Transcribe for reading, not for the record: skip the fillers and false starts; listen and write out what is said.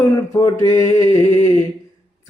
ফোটে।